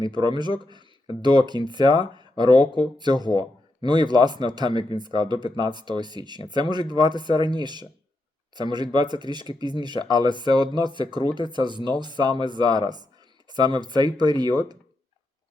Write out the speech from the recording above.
Проміжок до кінця року цього. Ну і, власне, там, як він сказав, до 15 січня. Це може відбуватися раніше, це може відбуватися трішки пізніше, але все одно це крутиться знов саме зараз. Саме в цей період.